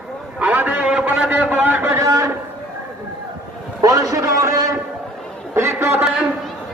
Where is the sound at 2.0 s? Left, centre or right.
Right.